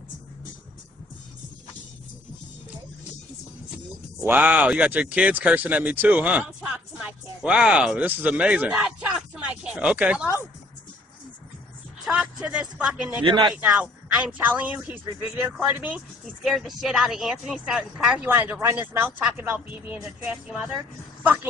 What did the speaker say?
Wow, you got your kids cursing at me too, huh? Don't talk to my kids. Wow, this is amazing. Do not talk to my kids. Okay. Hello? Talk to this fucking nigga right now. I am telling you, he's video recording me. He scared the shit out of Anthony starting the car. He wanted to run his mouth talking about me being a trashy mother. Fucking.